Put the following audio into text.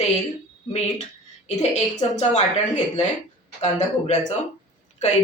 तेल, मीठ, इथे 1 चमचा वाटण घेतलंय कांदा खोबऱ्याचं, कैरी.